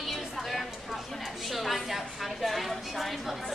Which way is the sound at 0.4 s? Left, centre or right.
Centre.